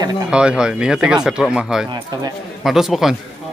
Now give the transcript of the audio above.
ᱦᱳᱭ, ᱦᱳᱭ, ᱱᱤᱦᱟᱹᱛ ᱜᱮ ᱥᱮᱴᱮᱨᱚᱜ ᱢᱟ, ᱦᱳᱭ᱾ ᱦᱳᱭ, ᱛᱚᱵᱮ᱾ ᱢᱟ ᱰᱚᱥ ᱵᱚᱠᱚᱧ᱾